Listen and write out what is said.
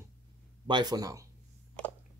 Bye for now.